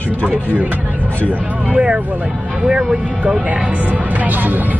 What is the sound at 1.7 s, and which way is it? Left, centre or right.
Speech, right.